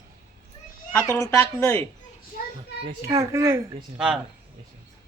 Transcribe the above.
हातरून टाकलंय. टाकले. हा.